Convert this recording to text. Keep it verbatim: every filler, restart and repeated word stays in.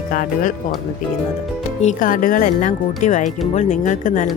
കാർഡുകൾ ഓർമ്മിപ്പിക്കുന്നത്. ഈ കാർഡുകളെല്ലാം കൂട്ടി വായിക്കുമ്പോൾ നിങ്ങൾക്ക്.